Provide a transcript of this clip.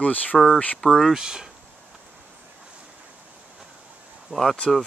Douglas fir, spruce, lots of